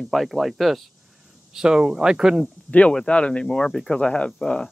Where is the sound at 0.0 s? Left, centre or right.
Centre.